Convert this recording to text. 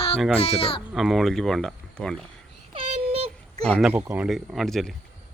ഞാൻ കാണിച്ചിട്ടോ. ആ മോളിലേക്ക് പോണ്ട പോണ്ട. ആ, എന്നാ പൊക്കോ, അങ്ങോട്ട് അങ്ങോട്ട് ചെല്ല്.